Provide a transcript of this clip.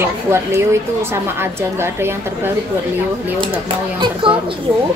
Buat Leo itu sama aja, nggak ada yang terbaru buat Leo. Leo nggak mau yang terbaru.